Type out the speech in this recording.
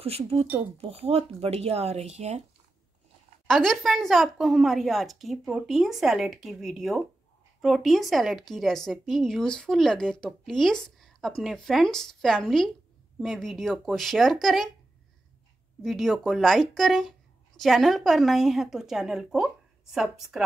खुशबू तो बहुत बढ़िया आ रही है। अगर फ्रेंड्स आपको हमारी आज की प्रोटीन सैलेड की video, protein salad की रेसिपी यूज़फुल लगे तो प्लीज़ अपने फ्रेंड्स फैमिली में वीडियो को शेयर करें, वीडियो को लाइक करें। चैनल पर नए हैं तो चैनल को सब्सक्राइब।